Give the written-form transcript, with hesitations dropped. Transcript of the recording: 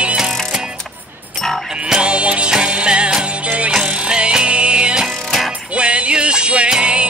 And no one's remember your name when you stray.